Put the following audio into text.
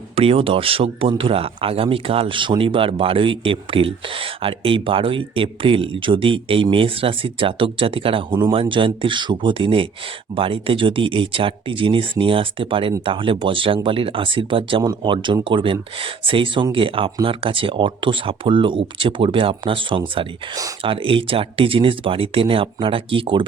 প্রিয় দর্শক বন্ধুরা, আগামীকাল শনিবার 12ই এপ্রিল, আর এই 12ই এপ্রিল যদি এই মেষ রাশির জাতক জাতিকারা হনুমান জয়ন্তীর শুভ দিনে বাড়িতে যদি এই চারটি জিনিস নিয়ে আসতে পারেন, তাহলে বজরংবলীর আশীর্বাদ যেমন অর্জন করবেন, সেই সঙ্গে আপনার কাছে অর্থ সাফল্য উপচে পড়বে আপনার সংসারে। আর এই চারটি জিনিস বাড়িতে এনে আপনারা কি করবেন?